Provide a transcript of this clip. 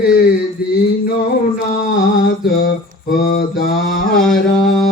દીનો નાથ પધારા.